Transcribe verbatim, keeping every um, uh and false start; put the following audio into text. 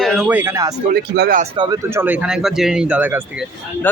জেনে নেবো এখানে আসতে হলে কীভাবে আসতে হবে। তো চলো, এখানে একবার জেনে নিই দাদার কাছ থেকে। দাদা।